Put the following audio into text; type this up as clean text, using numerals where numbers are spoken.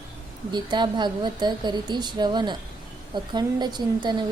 गीता भागवत करीती श्रवण, अखंड चिंतन.